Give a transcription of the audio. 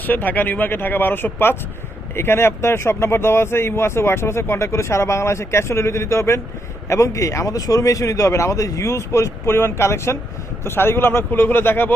Dhaka new market, Dhaka 1205। এখানে আপনার shop number দেওয়া আছে, ইমো আছে, হোয়াটসঅ্যাপ আছে। কন্ট্যাক্ট করে সারা বাংলাদেশে cash on delivery নিতে পারবেন এবং কি আমাদের শোরুমে এসে নিতে পারবেন। আমাদের হিউজ পরিমাণ কালেকশন। তো শাড়িগুলো আমরা খুলে খুলে দেখাবো।